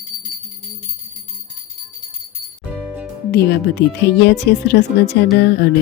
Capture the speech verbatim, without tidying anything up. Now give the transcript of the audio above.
દીવાબત્તી થઈ ગયા છે સરસ મજાના અને.